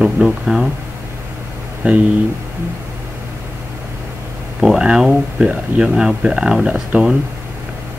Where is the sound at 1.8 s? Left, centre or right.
Centre.